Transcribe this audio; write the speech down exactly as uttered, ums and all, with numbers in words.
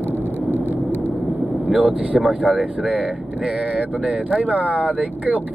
寝落ちしてましたですね。で、えっとね、タイマーで一回起き